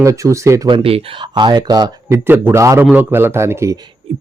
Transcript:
చూసేటువంటి ఆ యొక్క నిత్య గుడారంలోకి వెళ్ళటానికి.